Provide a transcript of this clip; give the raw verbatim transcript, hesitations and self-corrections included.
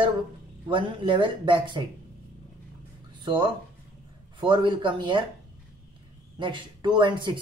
One level back side. So four will come here. Next two and six.